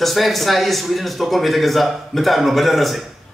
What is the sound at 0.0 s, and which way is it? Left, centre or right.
A man's voice, centre.